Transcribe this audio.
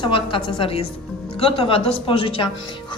Sałatka Cezar jest gotowa do spożycia.